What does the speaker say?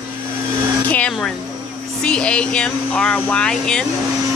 Camryn. Camryn.